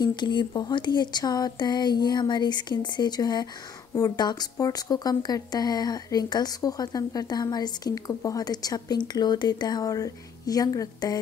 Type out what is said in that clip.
Skin के लिए बहुत ही अच्छा होता है। ये हमारी स्किन से जो है वो डार्क स्पॉट्स को कम करता है, रिंकल्स को ख़त्म करता है, हमारी स्किन को बहुत अच्छा पिंक ग्लो देता है और यंग रखता है।